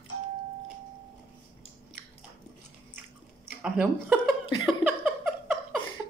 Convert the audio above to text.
Alam?